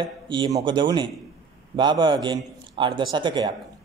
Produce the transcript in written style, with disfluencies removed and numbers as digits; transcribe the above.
ඊයේ මොකද වුනේ? බාබාගෙන් අර්ධ ශතකයක්.